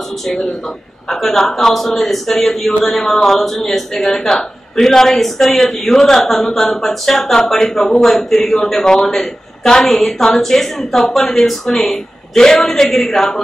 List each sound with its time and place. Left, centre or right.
1.0 s a man's voice: centre